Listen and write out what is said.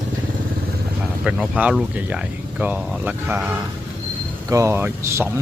เป็นมะพร้าวลูกใหญ่ ๆ ก็ราคา ก็